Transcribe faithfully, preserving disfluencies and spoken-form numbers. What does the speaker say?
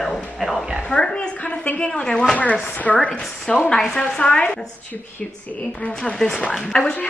At all yet. Part of me is kind of thinking like I want to wear a skirt. It's so nice outside. That's too cutesy. I also have this one. I wish I